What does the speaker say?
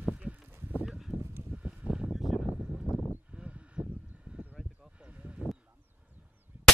Yeah. To right the golf ball.